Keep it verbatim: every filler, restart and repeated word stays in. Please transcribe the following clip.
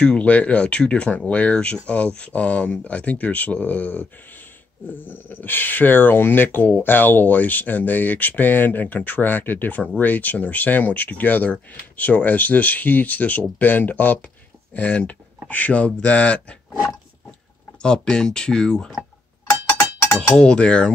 Two, uh, two different layers of, um, I think there's uh, ferronickel alloys, and they expand and contract at different rates, and they're sandwiched together. So as this heats, this will bend up and shove that up into the hole there. And